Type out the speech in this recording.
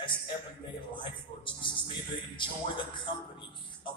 As everyday life, Lord Jesus. May they enjoy the company of